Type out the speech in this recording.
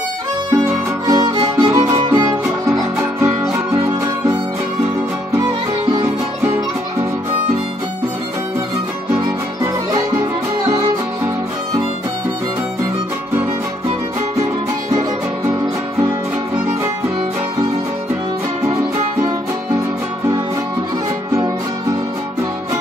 (no speech)